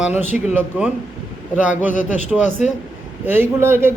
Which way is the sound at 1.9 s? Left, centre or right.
Left.